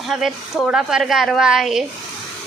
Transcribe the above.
हवेत थोडाफार गारवा आहे.